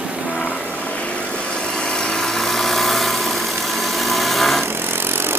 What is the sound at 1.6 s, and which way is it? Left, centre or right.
Vehicle, centre.